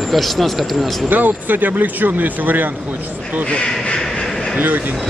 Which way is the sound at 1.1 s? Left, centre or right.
Right.